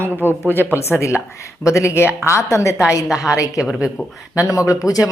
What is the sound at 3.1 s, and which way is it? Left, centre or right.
Speech, centre.